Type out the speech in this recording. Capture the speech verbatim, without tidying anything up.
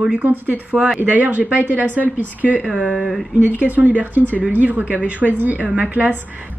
Relu quantité de fois, et d'ailleurs j'ai pas été la seule puisque euh, Une éducation libertine, c'est le livre qu'avait choisi euh, ma classe.